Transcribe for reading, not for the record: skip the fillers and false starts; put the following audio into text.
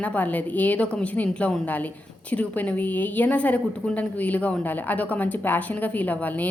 పర్లేదు, ఏదో ఒక మిషన్ ఇంట్లో ఉండాలి. చిరిగిపోయినవి ఏమైనా సరే కుట్టుకుంటానికి వీలుగా ఉండాలి. అదొక మంచి ప్యాషన్గా ఫీల్ అవ్వాలి.